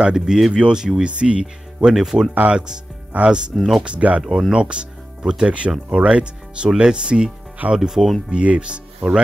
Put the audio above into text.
Are the behaviors you will see when a phone has KnoxGuard or Knox protection. All right, so let's see how the phone behaves. All right.